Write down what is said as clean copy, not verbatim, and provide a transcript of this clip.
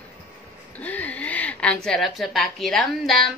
Ang sarap sa pakiramdam.